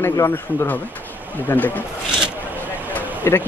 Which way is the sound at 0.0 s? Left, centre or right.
Left.